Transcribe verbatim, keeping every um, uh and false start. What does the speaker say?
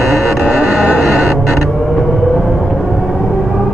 (no speech)